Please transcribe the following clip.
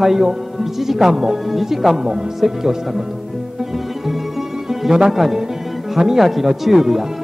を1時間も2時間も説教したこと。夜中に歯磨きのチューブや。